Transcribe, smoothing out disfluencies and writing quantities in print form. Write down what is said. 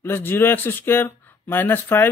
plus 0 x square minus 5।